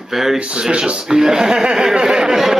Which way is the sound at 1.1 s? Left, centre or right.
Centre.